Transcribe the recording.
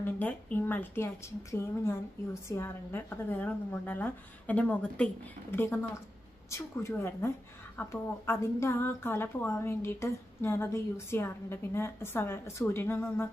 ഈ multi action cream ഞാൻ use ചെയ്യാറുണ്ട്. അത് വേറെ ഒന്നും കൊണ്ടല്ല, എന്റെ മുഖത്തെ ഇവിടെയൊക്കെ നിറച്ചും കുരുവായിരുന്നു. അപ്പോൾ അതിന്റെ ആ കല പോകാൻ വേണ്ടിയിട്ട് ഞാനത് യൂസ് ചെയ്യാറുണ്ട്. പിന്നെ സൂര്യനിൽ നിന്നൊക്കെ.